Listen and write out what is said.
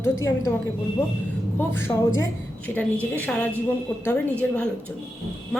পদ্ধতি আমি তোমাকে বলবো, খুব সহজে সেটা নিজেকে সারা জীবন করতে হবে নিজের ভালোর জন্য। মা।